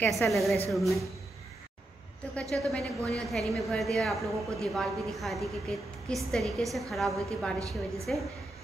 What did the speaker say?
कैसा लग रहा है इस रूम में। तो कचरा तो मैंने गोनी और थैली में भर दिया, आप लोगों को दीवार भी दिखा दी कि किस तरीके से ख़राब हुई थी बारिश की वजह से।